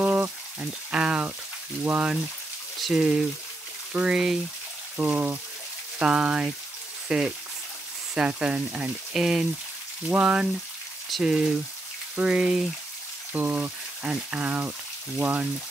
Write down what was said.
And out. 1, 2, 3, 4, 5, 6, 7, and in. 1, 2, 3, 4, and out. 1,